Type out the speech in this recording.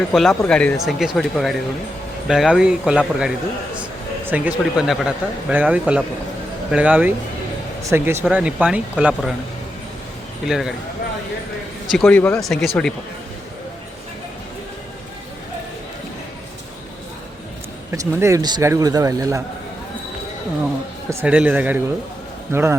ಕೊಲ್ಲಾಪುರ ಗಾಡಿ ಇದೆ, ಸಂಕೇಶ್ವರ ಡಿಪೋ ಗಾಡಿ ಇದೆ ನೋಡಿ. ಬೆಳಗಾವಿ ಕೊಲ್ಲಾಪುರ ಗಾಡಿ ಇದು. ಸಂಕೇಶ್ವರ ಡಿಪೋ ಇಂದ ಪಡತ್ತ ಬೆಳಗಾವಿ ಕೊಲ್ಲಾಪುರ, ಬೆಳಗಾವಿ ಸಂಕೇಶ್ವರ ನಿಪ್ಪಾಣಿ ಕೊಲ್ಲಾಪುರ ಅಣ್ಣ. ಇಲ್ಲಿರೋ ಗಾಡಿ ಚಿಕ್ಕೋಡಿ ವಿಭಾಗ, ಸಂಕೇಶ್ವರ ಡಿಪೋ. ಫ್ರೆಂಡ್ಸ್, ಮುಂದೆ ಒಂದಿಷ್ಟು ಗಾಡಿಗಳು ಇದ್ದಾವೆ ಅಲ್ಲೆಲ್ಲ ಸೈಡಲ್ಲಿದೆ ಗಾಡಿಗಳು, ನೋಡೋಣ.